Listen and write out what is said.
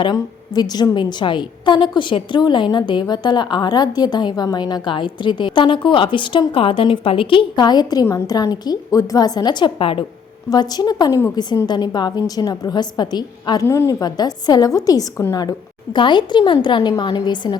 విజృంభించాయి. తనకు శత్రువులైన దేవతల ఆరాధ్య దైవమైన గాయత్రీదేవి తనకు అవిష్టం కాదని పలికి గాయత్రి మంత్రానికి ఉద్వాసన చెప్పాడు. వచ్చిన పని ముగిసిందని భావించిన బృహస్పతి అర్ణుని వద్ద సెలవు తీసుకున్నాడు. గాయత్రి మంత్రాన్ని మానివేసిన.